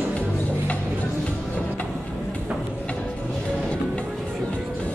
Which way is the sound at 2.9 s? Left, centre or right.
Left.